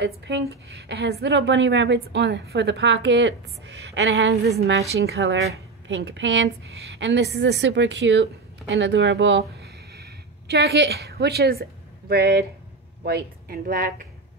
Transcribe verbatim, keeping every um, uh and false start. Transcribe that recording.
It's pink. It has little bunny rabbits on for the pockets, and it has this matching color pink pants. And this is a super cute and adorable jacket, which is red, white, and black.